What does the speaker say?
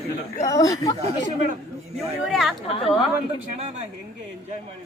ಇವರೇ ಹಾಕ್ಬಿಟ್ಟು. ಒಂದು ಕ್ಷಣನ ಹೆಂಗೆ ಎಂಜಾಯ್ ಮಾಡಿ.